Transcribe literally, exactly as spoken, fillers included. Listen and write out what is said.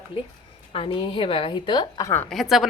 आपली. आणि हे बघा इथं, हां, ह्याचा पण.